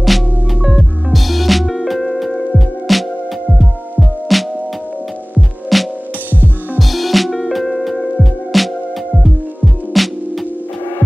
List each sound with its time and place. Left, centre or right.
0.0 s music: centre
4.3 s music: centre
5.7 s music: centre
6.3 s music: right
6.8 s music: centre
9.9 s music: centre